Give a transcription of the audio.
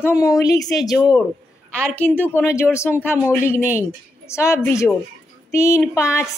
মৌলিক সে জোড়, আর কিন্তু কোনো জোড় সংখ্যা মৌলিক নেই, সব বিজোড়। 3, 5,